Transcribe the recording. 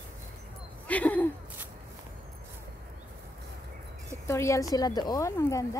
Pictorial sila doon. Ang ganda.